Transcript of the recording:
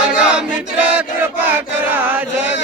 मित्र कृपा करा. जग.